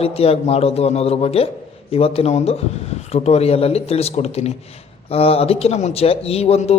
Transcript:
ರೀತಿಯಾಗಿ ಮಾಡೋದು ಅನ್ನೋದ್ರ ಬಗ್ಗೆ ಇವತ್ತಿನ ಒಂದು ಟ್ಯುಟೋರಿಯಲಲ್ಲಿ ತಿಳಿಸ್ಕೊಡ್ತೀನಿ. ಅದಕ್ಕಿಂತ ಮುಂಚೆ ಈ ಒಂದು